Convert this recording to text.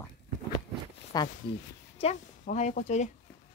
さきちゃん、おはよう、こっちおいで。